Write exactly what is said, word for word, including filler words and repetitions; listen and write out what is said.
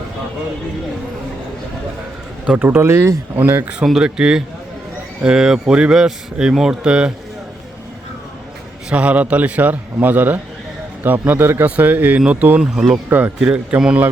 তো টোটালি অনেক সুন্দর একটি পরিবেশ এই মুহূর্তে সাহারাত আলী শাহর মাজারে। তো আপনাদের কাছে এই নতুন লোকটা কেমন লাগলো?